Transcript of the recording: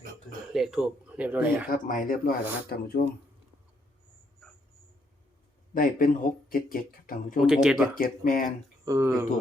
เลขธูปเลขตัวไหน นี่ อะ ครับใหม่เรียบร้อยแล้วครับท่านผู้ชม ได้เป็น677ครับท่านผู้ชม 677 677แมน อืม เลขธูป